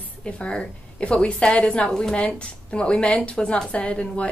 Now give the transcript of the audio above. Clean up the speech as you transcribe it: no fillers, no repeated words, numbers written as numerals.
If what we said is not what we meant, then what we meant was not said, and what